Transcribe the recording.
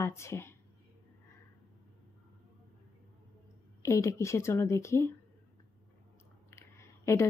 আছে। এইটা কিসে, চলো দেখি। এটা।